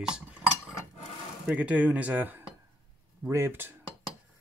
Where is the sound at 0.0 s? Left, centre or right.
Centre.